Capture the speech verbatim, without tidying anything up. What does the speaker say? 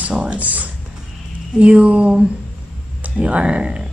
Souls. You, you are.